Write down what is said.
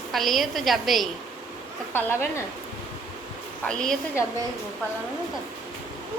পালিয়ে তো যাবেই, তো পালাবে না? পালিয়ে তো যাবেই, পালাবে না তো।